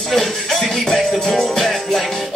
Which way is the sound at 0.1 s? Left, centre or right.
Centre.